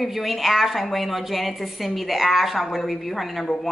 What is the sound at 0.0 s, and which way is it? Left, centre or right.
A woman's voice, centre.